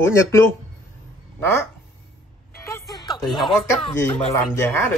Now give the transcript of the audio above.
Của Nhật luôn. Đó. Thì không có cách gì mà làm giả được.